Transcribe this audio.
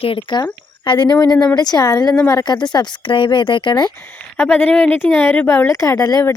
എടുക്കാം. അതിന് മുന്നേ നമ്മുടെ ചാനലൊന്ന് മറക്കാതെ സബ്സ്ക്രൈബ് ചെയ്തേക്കണേ. അപ്പോൾ അതിന് വേണ്ടിയിട്ട് ഞാനൊരു ബൗൾ കടല ഇവിടെ